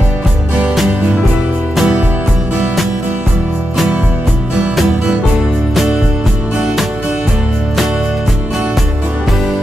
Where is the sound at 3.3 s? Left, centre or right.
Centre.